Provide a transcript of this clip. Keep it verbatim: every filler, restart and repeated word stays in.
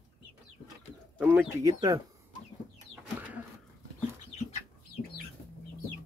Está muy chiquita.